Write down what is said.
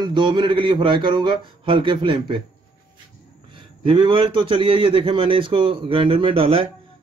2 minute के लिए fry करूंगा हल्के फ्लेम पे। जी व्यूअर्स, तो चलिए ये देखें मैंने इसको ग्राइंडर में डाला है।